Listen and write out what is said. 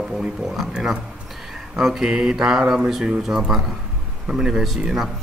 ပုံလေးပေါ်လာမယ်နော်။ Okay ဒါကတော့မိတ်ဆွေတို့ကျွန်တော်ပါ2မိနစ်ပဲရှိတယ်နော်။